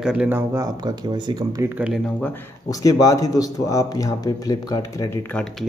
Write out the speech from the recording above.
कर लेना होगा, आपका KYC complete कर लेना होगा। उसके बाद ही दोस्तों आप यहाँ पे फ्लिपकार्ट क्रेडिट कार्ड के लिए।